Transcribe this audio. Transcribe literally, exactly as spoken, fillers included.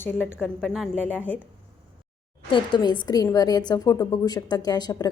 लटकन पण आणलेले आहेत. तर तुम्ही स्क्रीनवर याचा फोटो बघू शकता की अशा प्रकारे.